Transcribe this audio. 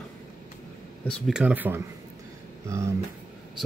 This will be kind of fun. So